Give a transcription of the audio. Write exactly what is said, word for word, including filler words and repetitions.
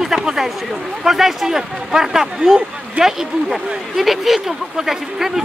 За Козельщину. Козельщині бардак був, є і буде. І не тільки в Козельщині, в Кременчуці.